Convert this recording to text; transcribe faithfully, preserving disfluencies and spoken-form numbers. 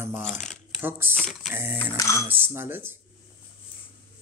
My hooks, and I'm gonna snell it.